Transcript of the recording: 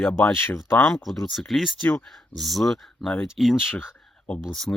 Я бачив там квадроциклістів з навіть інших обласних.